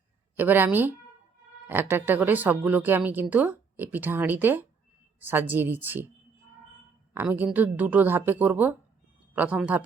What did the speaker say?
এবারে আমি একটা একটা করে সবগুলোকে আমি কিন্তু এই পিঠা হাঁড়িতে সাজিয়ে দিচ্ছি। আমি কিন্তু দুটো ধাপে করব। প্রথম ধাপে।